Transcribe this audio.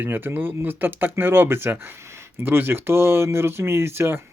Ну так не робиться. Друзі, хто не розуміється.